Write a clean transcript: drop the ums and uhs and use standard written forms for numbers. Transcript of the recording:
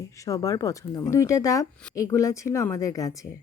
সবার পছন্দ মতো। দুইটা ডাব, এগুলা ছিল আমাদের গাছের।